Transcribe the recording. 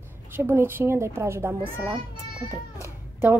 Achei bonitinha, daí pra ajudar a moça lá, comprei. Então,